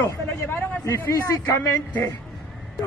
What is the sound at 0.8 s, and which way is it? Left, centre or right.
Speech, left.